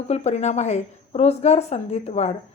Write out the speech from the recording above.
अनुकूल परिणाम आहे रोजगार संधीत वाढ.